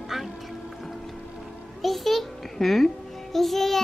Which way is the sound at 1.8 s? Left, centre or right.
Centre.